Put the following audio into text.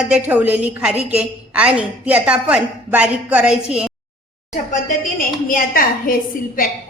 मध्ये ठेवलेली खारीक आहे आणि ती आता आपण बारीक करायची आहे. अशा पद्धतीने मी आता हे सीलपॅक.